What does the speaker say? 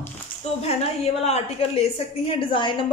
तो बहना ये वाला आर्टिकल ले सकती हैं। Design number